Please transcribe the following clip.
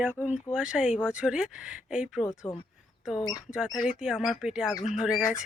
এরকম কুয়াশা এই বছরে এই প্রথম। তো যথারীতি আমার পেটে আগুন ধরে গেছে।